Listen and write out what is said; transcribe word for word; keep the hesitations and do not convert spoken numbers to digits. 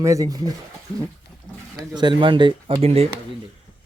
Amazing. Salman ഉണ്ട്, അബിണ്ട്.